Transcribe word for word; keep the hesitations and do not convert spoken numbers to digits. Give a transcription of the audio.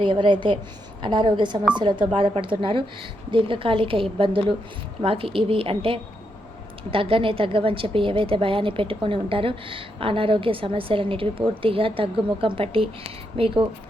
ఎవరైతే అనారోగ్య సమస్యలతో బాధపడుతున్నారో, దీర్ఘకాలిక ఇబ్బందులు మాకు ఇవి అంటే తగ్గనే తగ్గవని చెప్పి ఏవైతే భయాన్ని పెట్టుకొని ఉంటారో అనారోగ్య సమస్యలన్నిటివి పూర్తిగా తగ్గుముఖం పట్టి మీకు.